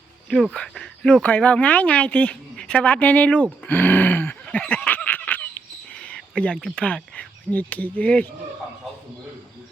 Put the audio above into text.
ลูกข่อยเว้าง่ายง่ายติสวัสดีในลูก บ่อยากจะพากนี่กี่เอ้ย ปั๊มเสาเสมอ